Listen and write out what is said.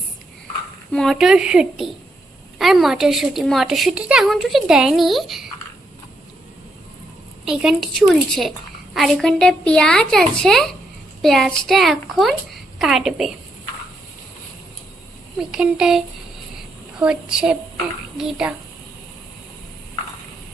মটরশুঁটি। আর মটরশুঁটিটা এখন ছুটি দেয়নি, এখানটা চলছে। আর এখানটায় পেঁয়াজ আছে, পেঁয়াজটা এখন কাটবে। এখানটায় হচ্ছে ম্যাগিটা।